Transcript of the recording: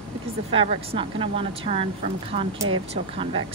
because the fabric's not going to want to turn from concave to a convex.